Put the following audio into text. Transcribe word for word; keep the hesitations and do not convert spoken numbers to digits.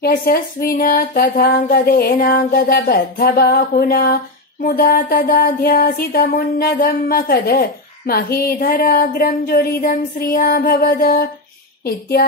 യശസ്വിനാ തഥാംഗദേനാംഗദബദ്ധബാഹുനാ മുദാ തദാധ്യാസിതമുന്നതം മഹദ് മഹീധരാഗ്രം ജ്വലിതം ശ്രിയാഭവത്. ഇത്യാ.